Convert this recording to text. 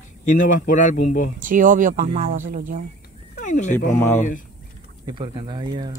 Y no vas por álbum vos. Sí, obvio, pasmado, así lo llevo. Ay, no me Sí, pasmado. ¿Y por qué andaba ahí?